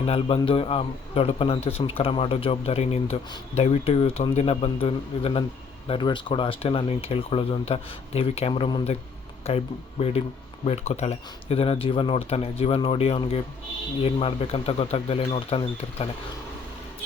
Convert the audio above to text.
ನೀನು ಅಲ್ಲಿ ಬಂದು ಆ ದೊಡ್ಡಪ್ಪನ ಅಂತ್ಯ ಸಂಸ್ಕಾರ ಮಾಡೋ ಜವಾಬ್ದಾರಿ ನಿಂದು. ದಯವಿಟ್ಟು ಇವತ್ತೊಂದಿನ ಬಂದು ಇದನ್ನು ನೆರವೇರಿಸ್ಕೊಡು, ಅಷ್ಟೇ ನಾನು ನಿನ್ನ ಕೇಳ್ಕೊಳ್ಳೋದು ಅಂತ ದೇವಿ ಕ್ಯಾಮ್ರಾ ಮುಂದೆ ಕೈ ಬೇಡಿ ಬೇಡ್ಕೋತಾಳೆ. ಇದನ್ನು ಜೀವ ನೋಡ್ತಾನೆ. ಜೀವ ನೋಡಿ ಅವನಿಗೆ ಏನು ಮಾಡಬೇಕಂತ ಗೊತ್ತಾಗ್ದಲೇ ನೋಡ್ತಾ ನಿಂತಿರ್ತಾನೆ.